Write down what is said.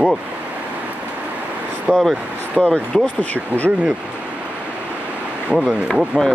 Вот. Старых, старых досточек уже нет. Вот они. Вот моя.